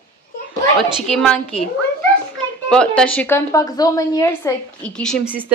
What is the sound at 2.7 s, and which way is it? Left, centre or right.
A woman's voice, centre.